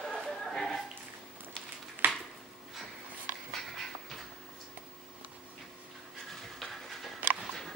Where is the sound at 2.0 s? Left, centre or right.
Right.